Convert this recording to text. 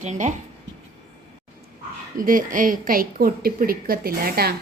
ഇത് കൈക്ക് ഒട്ടിപ്പിടിക്കത്തില്ല കേട്ടാ.